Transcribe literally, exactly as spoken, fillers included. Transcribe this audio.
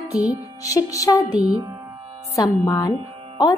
की शिक्षा दी, सम्मान और।